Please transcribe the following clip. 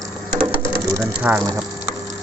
ดูด้านข้างนะครับ